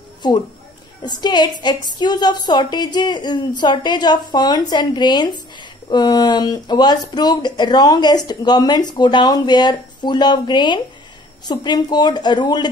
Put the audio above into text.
Food. States excuse of shortage of funds and grains was proved wrong as government's godown were full of grain. Supreme Court ruled.